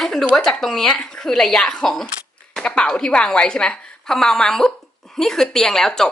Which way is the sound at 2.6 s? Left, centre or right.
Left.